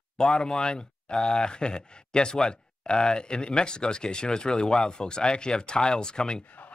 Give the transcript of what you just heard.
Bottom line, guess what? In Mexico's case, you know, it's really wild, folks. I actually have tiles coming.